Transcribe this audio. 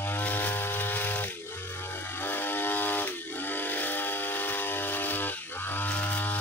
(no speech)